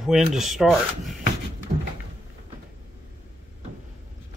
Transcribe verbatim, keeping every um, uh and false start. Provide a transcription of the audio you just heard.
When to start.